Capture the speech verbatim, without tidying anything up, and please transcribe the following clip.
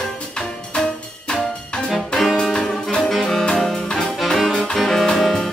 (no speech)